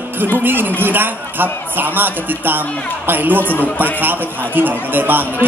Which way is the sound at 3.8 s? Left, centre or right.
Right.